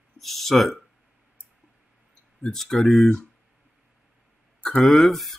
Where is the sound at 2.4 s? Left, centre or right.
Centre.